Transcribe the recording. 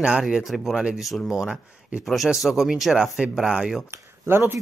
Del Tribunale di Sulmona. Il processo comincerà a febbraio. La notizia.